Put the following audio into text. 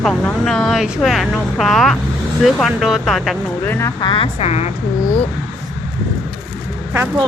ของน้องเนยช่วยอนุเคราะห์ ซื้อคอนโดต่อจากหนูด้วยนะคะ สาธุ พระพรหม